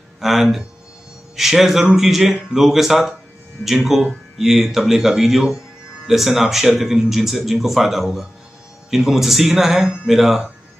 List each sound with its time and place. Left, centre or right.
0.2 s speech: centre